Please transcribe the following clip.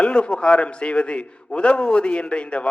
நல்லுபகாரம் செய்வது, உதவுவது என்ற இந்த